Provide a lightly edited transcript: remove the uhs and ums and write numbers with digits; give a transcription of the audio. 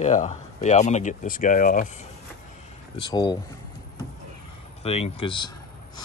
Yeah, but yeah, I'm gonna get this guy off this whole thing because